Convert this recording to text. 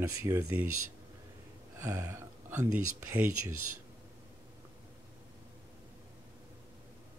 A few of these on these pages.